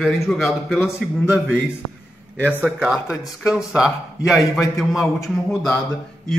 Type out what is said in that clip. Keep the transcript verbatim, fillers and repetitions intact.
Tiverem jogado pela segunda vez essa carta descansar, e aí vai ter uma última rodada e